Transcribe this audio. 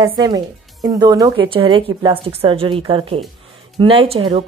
ऐसे में इन दोनों के चेहरे की प्लास्टिक सर्जरी करके नए चेहरों।